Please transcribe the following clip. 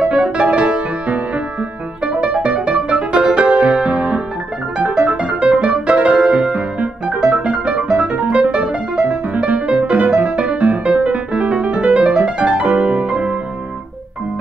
(no speech)